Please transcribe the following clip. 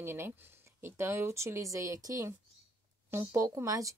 né? Então, eu utilizei aqui um pouco mais de